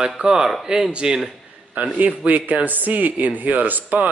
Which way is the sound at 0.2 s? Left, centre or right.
Centre.